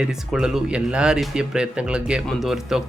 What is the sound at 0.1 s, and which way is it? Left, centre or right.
Speech, centre.